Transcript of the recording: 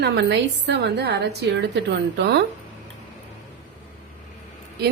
நம்ம நைஸாக வந்து அரைச்சி எடுத்துட்டு வந்துட்டோம்.